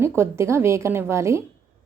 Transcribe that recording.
కొద్దిగా వేగనివ్వాలి.